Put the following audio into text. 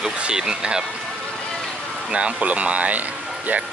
ลูกชิ้นนะครับ น้ำผลไม้แยก